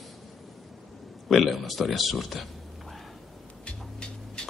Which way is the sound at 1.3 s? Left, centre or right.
Centre.